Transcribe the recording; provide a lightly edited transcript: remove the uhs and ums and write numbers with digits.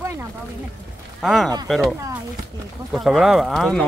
Buena, obviamente. Ah, pero Costa Brava. Ah, no.